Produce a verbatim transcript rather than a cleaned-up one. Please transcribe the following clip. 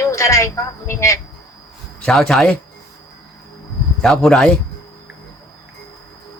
ยุเท่าใดก็นี่แน่ ชาวไฉ ชาวผู้ใด?